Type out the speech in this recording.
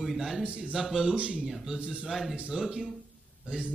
Відповідальності за порушення процесуальних сроків.